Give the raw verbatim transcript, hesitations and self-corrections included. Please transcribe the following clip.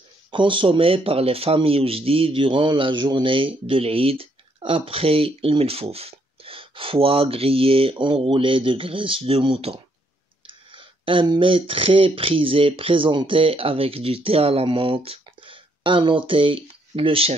Consommé par les familles oujdi durant la journée de l'Eid après le Melfouf. Foie grillé enroulé de graisse de mouton. Un mets très prisé présenté avec du thé à la menthe. À noter le.